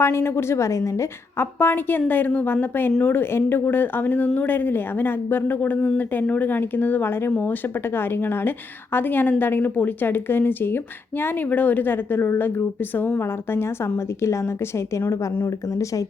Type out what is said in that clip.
അപ്പാണിനെ കുറിച്ച് പറയുന്നുണ്ട്. അപ്പാണിക്ക് എന്തായിരുന്നു വന്നപ്പോൾ എന്നോട് എന്റെ കൂടെ അവന് നിന്നൂടായിരുന്നില്ലേ? അവൻ അക്ബറിന്റെ കൂടെ നിന്നിട്ട് എന്നോട് കാണിക്കുന്നത് വളരെ മോശപ്പെട്ട കാര്യങ്ങളാണ്. അത് ഞാൻ എന്താണെങ്കിലും പൊളിച്ചടുക്കുക തന്നെ ചെയ്യും. ഞാനിവിടെ ഒരു തരത്തിലുള്ള ഗ്രൂപ്പിസവും വളർത്താൻ ഞാൻ സമ്മതിക്കില്ല എന്നൊക്കെ ശൈത്യനോട് പറഞ്ഞു കൊടുക്കുന്നുണ്ട്. ശൈത്യ.